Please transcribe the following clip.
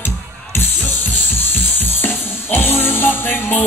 โอนบักแตงโม